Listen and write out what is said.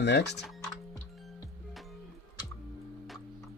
Next.